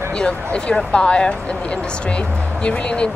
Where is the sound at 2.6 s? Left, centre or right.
Left.